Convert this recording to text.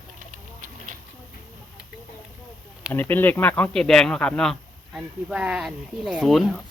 อันนี้เป็นเลขมากของเกดแดงเนาะครับเนาะ อันที่ว่าอันที่แรก ศูนย์